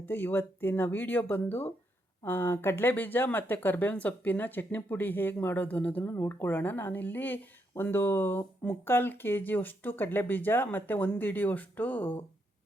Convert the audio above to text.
ಇವತ್ತಿನ ವಿಡಿಯೋ ಬಂದು ಕಡಲೆ ಬೀಜ ಮತ್ತು ಕರ್ಬೇವಿನ ಸೊಪ್ಪಿನ ಚಟ್ನಿ ಪುಡಿ ಹೇಗೆ ಮಾಡೋದು ಅನ್ನೋದನ್ನು ನೋಡ್ಕೊಳ್ಳೋಣ. ನಾನಿಲ್ಲಿ ಒಂದು 3/4 kg ಅಷ್ಟು ಕಡಲೆ ಬೀಜ ಮತ್ತು ಒಂದು ಹಿಡಿಯಷ್ಟು.